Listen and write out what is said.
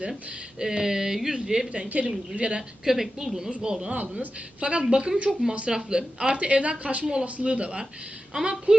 100 liraya bir tane kedi buldunuz ya da köpek buldunuz, golden aldınız. Fakat bakımı çok masraflı. Artı evden kaçma olasılığı da var. Ama kuş